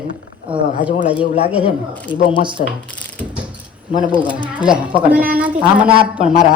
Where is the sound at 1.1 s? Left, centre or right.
Left.